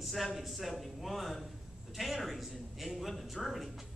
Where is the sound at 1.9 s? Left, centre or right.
Centre.